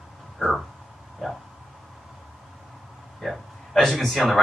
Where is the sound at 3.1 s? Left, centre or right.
Centre.